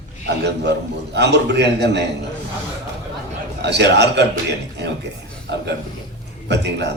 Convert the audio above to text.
அங்கேருந்து வரும்போது ஆம்பூர் பிரியாணி தானே? சரி, ஆற்காடு பிரியாணி. ஓகே, ஆற்காடு பிரியாணி பார்த்தீங்களா?